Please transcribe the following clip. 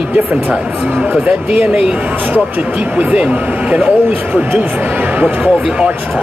Different types, because that DNA structure deep within can always produce what's called the archetype.